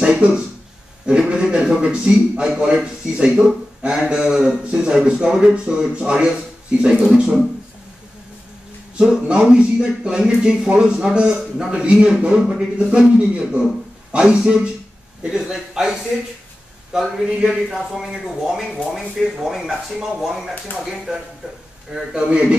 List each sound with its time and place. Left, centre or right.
0.0 s a man's voice: centre
8.9 s a man's voice: centre